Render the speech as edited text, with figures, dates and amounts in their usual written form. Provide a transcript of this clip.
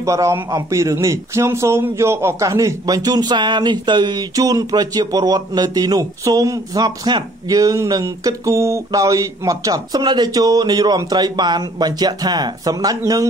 បារម្ភអំពីរឿងនេះ។ ខ្ញុំសូមយកឱកាសនេះបញ្ជូនសារនេះទៅជូនប្រជាពលរដ្ឋនៅទីនោះ សូមស្ងប់ស្ងាត់ យើងនឹងគិតគូរដោយម៉ត់ចត់។ សម្ដេចតេជោនាយករដ្ឋមន្ត្រីបានបញ្ជាក់ថា សម្ដេចនឹង